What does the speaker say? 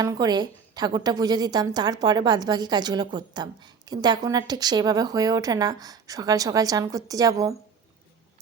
করে ঠাকুরটা পুজো দিতাম, তারপরে বাদবাকি কাজগুলো করতাম। কিন্তু এখন আর ঠিক সেইভাবে হয়ে ওঠে না। সকাল সকাল চান করতে যাব।